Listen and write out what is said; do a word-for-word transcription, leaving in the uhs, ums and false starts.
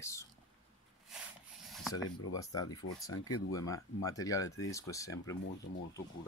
Sarebbero bastati forse anche due, ma il materiale tedesco è sempre molto molto curato.